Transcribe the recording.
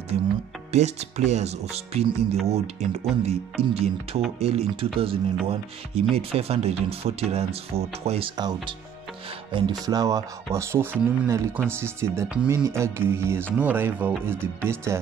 The best players of spin in the world, and on the Indian tour early in 2001, he made 540 runs for twice out. And Flower was so phenomenally consistent that many argue he has no rival as the best.